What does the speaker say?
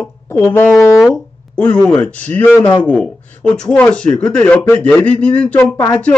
고마워. 어이구, 지연하고, 초아씨. 근데 옆에 예린이는 좀 빠져.